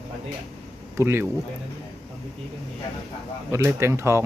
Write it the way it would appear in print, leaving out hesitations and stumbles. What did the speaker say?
ปูหลิว วัดไร่แตงทอง